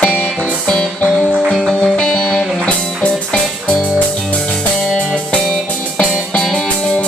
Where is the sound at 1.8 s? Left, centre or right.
Centre.